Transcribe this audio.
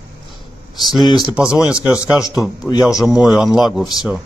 Если позвонят, скажут, что я уже мою анлагу, все.